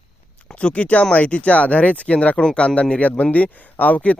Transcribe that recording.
चुकीच्या माहितीच्या आधारेच केंद्राकडून कांदा निर्यात बंदी. आवकीत.